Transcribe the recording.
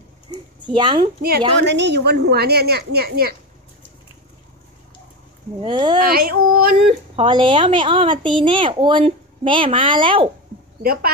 เถียง เนี่ยต้นอันนี้อยู่บนหัวเนี่ย เนี่ย เนี่ย เนี่ย เออ ไออุ่น พอแล้วแม่อ้อมาตีแน่อุ่น แม่มาแล้ว เดี๋ยวปลา